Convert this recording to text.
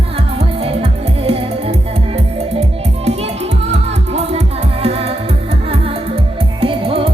หัวใจตั้ง คิดฮอดความหลัง ที่พู